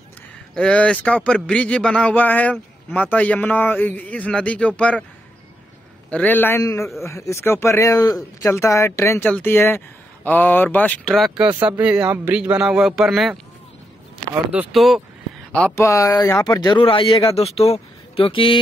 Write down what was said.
इसका ऊपर ब्रिज भी बना हुआ है। माता यमुना इस नदी के ऊपर रेल लाइन, इसके ऊपर रेल चलता है, ट्रेन चलती है और बस ट्रक सब यहाँ ब्रिज बना हुआ है ऊपर में। और दोस्तों आप यहाँ पर जरूर आइएगा दोस्तों, क्योंकि।